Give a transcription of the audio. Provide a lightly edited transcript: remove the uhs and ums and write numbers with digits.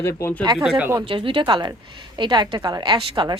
1050, দুইটা কালার। এটা একটা colour, ash colour.